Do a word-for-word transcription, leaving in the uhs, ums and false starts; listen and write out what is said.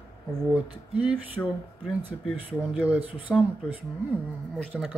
Вот, и все, в принципе, все. Он делает все сам, то есть, ну, можете на